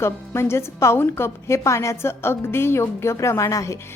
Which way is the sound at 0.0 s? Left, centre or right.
Left.